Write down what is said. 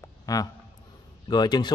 Rồi chân số.